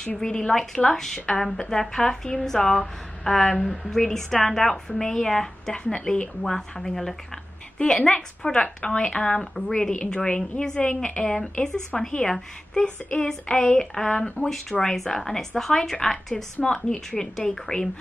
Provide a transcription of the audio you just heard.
Really liked Lush, but their perfumes are really stand out for me. Yeah, definitely worth having a look at. The next product I am really enjoying using is this one here. This is a moisturiser, and it's the Hydroactive Smart Nutrient Day Cream.